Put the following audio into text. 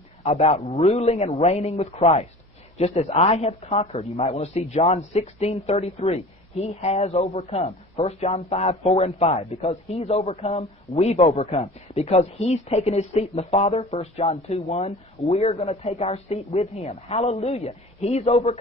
about ruling and reigning with Christ. Just as I have conquered, you might want to see John 16:33. He has overcome. 1 John 5, 4 and 5. Because He's overcome, we've overcome. Because He's taken His seat in the Father, 1 John 2:1, we're going to take our seat with Him. Hallelujah. He's overcome.